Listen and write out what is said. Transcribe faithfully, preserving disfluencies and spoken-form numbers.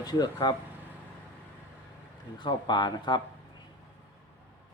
เชือกครับ ถึงเข้าป่านะครับ